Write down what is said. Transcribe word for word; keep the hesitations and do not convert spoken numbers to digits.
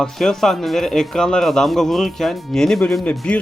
Aksiyon sahneleri ekranlara damga vururken yeni bölümde bir